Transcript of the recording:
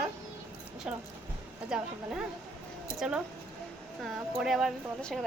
চলো যাও সাবধানে। হ্যাঁ চলো, পরে আবার আমি তোমাদের সঙ্গে।